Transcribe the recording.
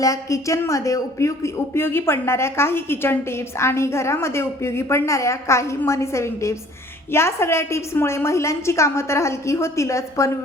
किचनमध्ये उपयोगी उपयोगी पडणाऱ्या काही किचन टिप्स आणि घरामध्ये उपयोगी पडणाऱ्या काही मनी सेविंग टिप्स. या सगळ्या टिप्समुळे महिलांची कामं तर हलकी होतीलच, पण.